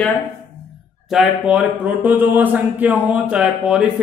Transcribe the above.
चाहे प्रोटोजोआ संख्या हो, चाहे।